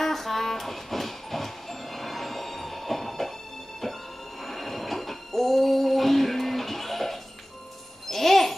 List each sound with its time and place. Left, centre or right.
0.0 s train: centre
4.5 s a sound: centre
8.1 s music: centre